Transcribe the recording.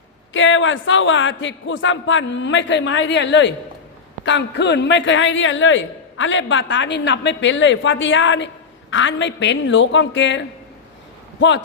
แกวันเสาร์อาทิตย์ครูสัมพันธ์ไม่เคยมาให้เรียนเลย กลางคืนไม่เคยให้เรียนเลยอาเลฟบาตานี่นับไม่เป็นเลยฟาติฮะนี่อ่านไม่เป็นโหลก้องแก พอ